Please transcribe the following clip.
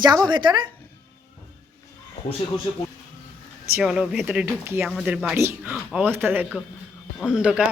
যাবো ভেতরে? খসে খসে। চলো ভেতরে ঢুকি। আমাদের বাড়ি অবস্থা দেখো, অন্ধকার।